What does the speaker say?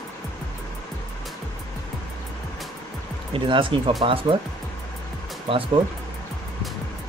It is asking for passcode.